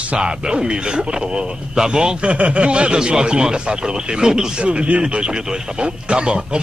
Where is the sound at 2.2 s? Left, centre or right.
Right.